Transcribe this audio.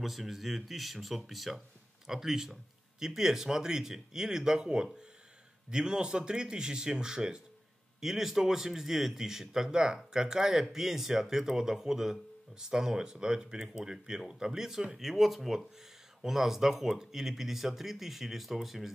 89 750. Отлично. Теперь смотрите, или доход 93 076 или 189 тысяч. Тогда какая пенсия от этого дохода становится? Давайте переходим в первую таблицу. И вот у нас доход или 53 тысячи, или 189.